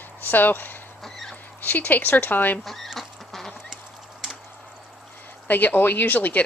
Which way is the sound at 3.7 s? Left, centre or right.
Centre.